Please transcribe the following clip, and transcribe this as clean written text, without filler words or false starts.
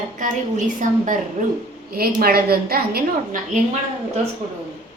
ತರಕಾರಿ ಹುಳಿ ಸಾಂಬಾರು ಹೇಗೆ ಮಾಡೋದು ಅಂತ ಹಂಗೆ ನೋಡೋಣ. ಹೆಂಗೆ ಮಾಡೋದು ಅಂತ ತೋರಿಸ್ಕೊಡು.